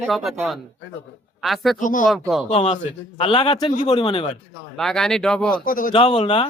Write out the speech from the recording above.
কম আছে, খুব কম কম। কম আছে। আর লাগাচ্ছেন কি পরিমাণ এবার? বাগানি ডবল। ডবল না?